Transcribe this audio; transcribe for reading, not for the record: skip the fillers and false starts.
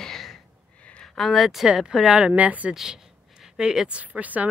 I'm led to put out a message. Maybe it's for some.